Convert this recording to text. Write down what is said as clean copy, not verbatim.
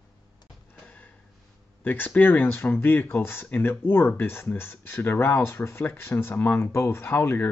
The experience from vehicles in the ore business should arouse reflections among both hauliers